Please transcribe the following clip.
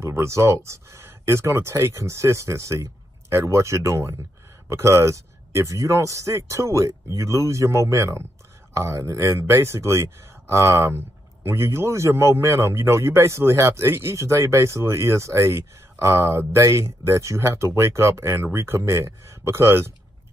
Results, it's going to take consistency at what you're doing, because if you don't stick to it, you lose your momentum. And basically, when you lose your momentum, you basically have to, each day basically is a day that you have to wake up and recommit, because